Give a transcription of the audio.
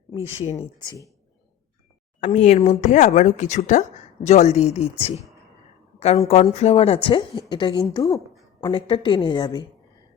মিশিয়ে নিচ্ছি। আমি এর মধ্যে আবারও কিছুটা জল দিয়ে দিচ্ছি, কারণ কর্নফ্লাওয়ার আছে, এটা কিন্তু অনেকটা টেনে যাবে।